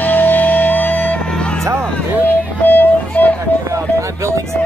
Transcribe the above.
Tell him, dude. I'm building some.